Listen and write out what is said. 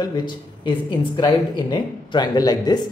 Which is inscribed in a triangle like this.